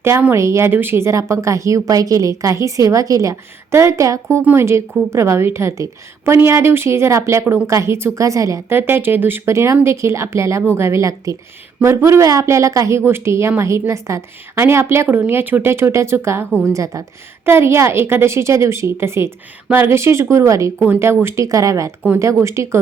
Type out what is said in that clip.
त्यामुळे या दिवशी जर आपण काही उपाय केले, काही सेवा केल्या तर त्या खूप म्हणजे खूप प्रभावी ठरतील. पण या दिवशी जर आपल्याकडून काही चुका झाल्या तर त्याचे दुष्परिणाम देखील आपल्याला भोगावे लागतील. भरपूर वेळा आपल्याला काही गोष्टी या माहीत नसतात आणि आपल्याकडून या छोट्या छोट्या चुका होऊन जातात. तर या एकादशीच्या दिवशी तसेच मार्गशीर्ष गुरुवारी कोणत्या गोष्टी कराव्यात, कोणत्या गोष्टी करू